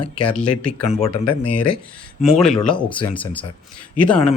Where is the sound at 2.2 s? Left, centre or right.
Centre.